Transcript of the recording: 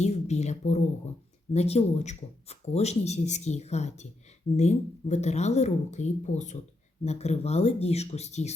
Біля порогу, на кілочку в кожній сільській хаті. Ним витирали руки і посуд, накривали діжку з тістом.